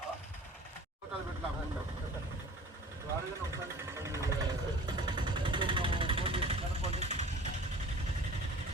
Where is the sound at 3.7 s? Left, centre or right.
Centre.